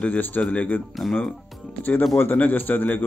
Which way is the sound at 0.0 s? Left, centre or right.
Left.